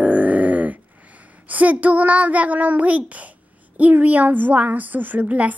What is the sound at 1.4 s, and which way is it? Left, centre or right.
A child's voice, right.